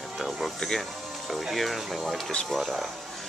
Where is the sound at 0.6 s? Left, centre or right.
Centre.